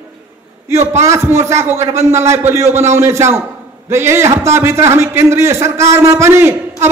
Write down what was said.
यो 5 मोर्चाको गठबन्धनलाई बलियो बनाउनेछौँ र यही हप्ताभित्र हामी केन्द्रीय सरकारमा पनि।